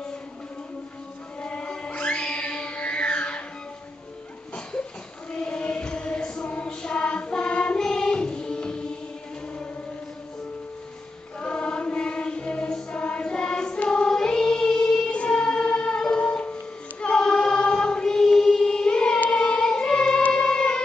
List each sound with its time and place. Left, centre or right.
1.4 s music: left
5.3 s music: centre
11.3 s music: left
13.0 s choir: centre
19.3 s music: centre